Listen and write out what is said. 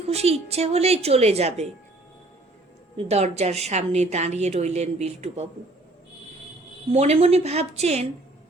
খুশি ইচ্ছে হলেই চলে যাবে। দরজার সামনে দাঁড়িয়ে রইলেন বিল্টুবাবু। মনে মনে ভাবছেন,